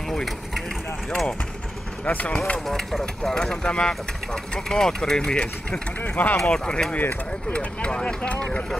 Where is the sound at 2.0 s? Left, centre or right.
Left.